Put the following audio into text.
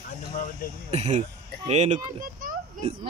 ይሄን።